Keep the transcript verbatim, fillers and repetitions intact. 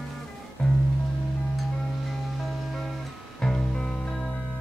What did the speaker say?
(no speech)